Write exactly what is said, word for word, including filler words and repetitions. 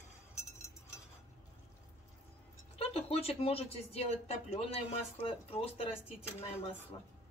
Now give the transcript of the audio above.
Кто-то хочет, можете сделать топленое масло, просто растительное масло.